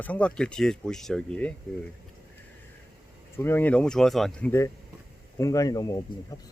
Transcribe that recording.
성곽길 뒤에 보이시죠? 여기 그 조명이 너무 좋아서 왔는데 공간이 너무 없는.